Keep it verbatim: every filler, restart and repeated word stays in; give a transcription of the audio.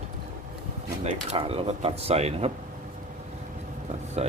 อันไหนขาดเราก็ตัดใส่นะครับ ตัดใส่